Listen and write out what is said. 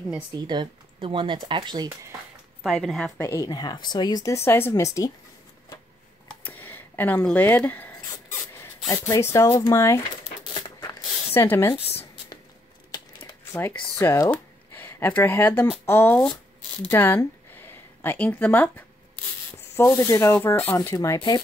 Misti, the one that's actually 5.5 by 8.5. So I used this size of Misti. And on the lid, I placed all of my sentiments, like so. After I had them all done, I inked them up, folded it over onto my paper.